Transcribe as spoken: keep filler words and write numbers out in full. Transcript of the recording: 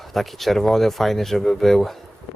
Taki czerwony, fajny, żeby był.